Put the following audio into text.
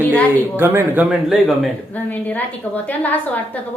राहते बुवा. घमेंड, घमेंड, लय घमेंड. घमेंडी राहते का बुवा, त्यांना असं वाटतं का.